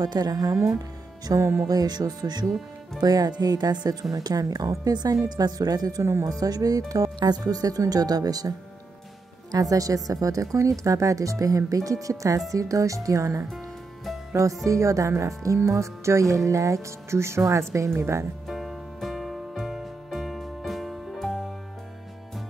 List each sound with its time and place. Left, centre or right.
0.0 s speech: right
0.7 s music: right
1.7 s speech: right
18.5 s music: centre